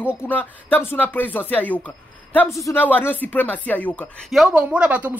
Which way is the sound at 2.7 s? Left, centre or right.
Left.